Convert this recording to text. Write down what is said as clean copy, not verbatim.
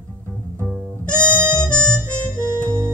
(no speech)